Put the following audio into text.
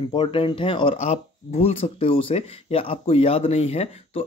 Important हैं और आप भूल सकते हो उसे या आपको याद नहीं है तो।